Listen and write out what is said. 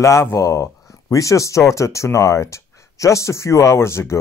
Lava, which started tonight, just a few hours ago.